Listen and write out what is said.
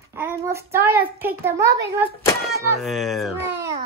And then Stardust picked them up and Stardust slam.